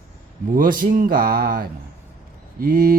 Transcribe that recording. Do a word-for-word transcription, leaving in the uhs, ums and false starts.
무엇인가? 이.